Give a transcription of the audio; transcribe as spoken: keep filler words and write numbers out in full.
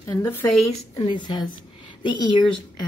And the face, and this has the ears.